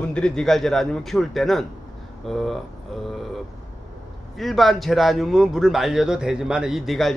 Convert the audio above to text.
분들이 니갈 제라늄을 키울 때는 일반 제라늄은 물을 말려도 되지만 이 니갈